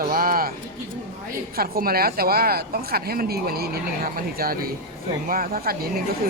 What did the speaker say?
แต่ว่า ขัดคมมาแล้ว แต่ว่าต้องขัดให้มันดีกว่านี้อีกนิดนึงครับ มันถึงจะดีผมว่าถ้าขัดนิดนึงก็คือ